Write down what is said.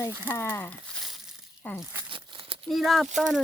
เลยค่ะ ค่ะ นี่รอบต้น